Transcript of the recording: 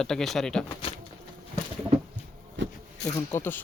টাকা এই শাড়িটা। দেখুন কত।